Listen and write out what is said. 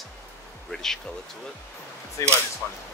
Reddish color to it. You can see why this one